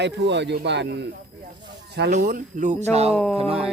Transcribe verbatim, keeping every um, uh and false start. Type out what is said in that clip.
ไอ้ผัวอยู่บ้าน ชาลูนลูกสาวขน้อย.